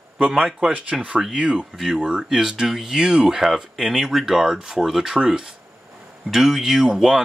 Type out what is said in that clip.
But my question for you, viewer, is do you have any regard for the truth? Do you want